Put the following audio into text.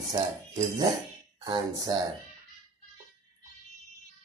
Is the answer.